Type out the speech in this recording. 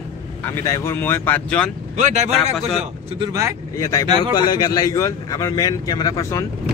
আমি ড্ৰাইভাৰ মই পাঁচজন। ঐ ড্ৰাইভাৰ কাক কৈছ? চুদুৰ ভাই। এই ড্ৰাইভাৰ কোৱালৈ গাত লাগি গ'ল, আমাৰ main camera person.